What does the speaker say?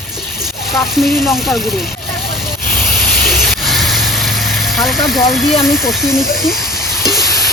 কাশ্মীরি লঙ্কার গুঁড়ো। হালকা জল দিয়ে আমি কষিয়ে নিচ্ছি।